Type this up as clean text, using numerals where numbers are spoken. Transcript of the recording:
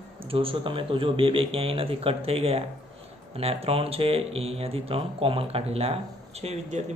જોશો તમે તો જો બે બે ક્યાંય નથી, કટ થઈ ગયા અને આ ત્રણ છે એ અહીંયાથી ત્રણ કોમન કાઢેલા છે વિદ્યાર્થી.